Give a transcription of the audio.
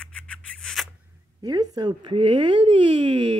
You're so pretty.